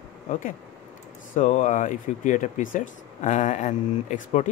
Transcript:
Okay, so if you create a presets and export